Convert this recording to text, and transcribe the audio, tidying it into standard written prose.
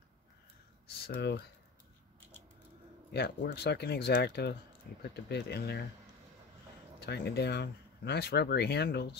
So, yeah, it works like an Xacto. You put the bit in there, tighten it down. Nice rubbery handles.